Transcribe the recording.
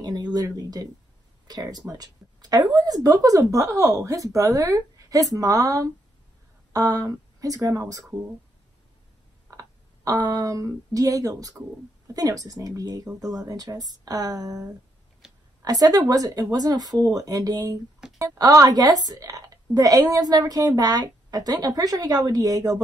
And they literally didn't care as much. Everyone in this book was a butthole. His brother, his mom, his grandma was cool. Diego was cool. I think that was his name, Diego, the love interest. I said it wasn't a full ending. Oh, I guess the aliens never came back. I'm pretty sure he got with Diego, but